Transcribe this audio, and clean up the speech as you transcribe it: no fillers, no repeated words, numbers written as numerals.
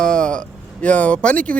పనికి.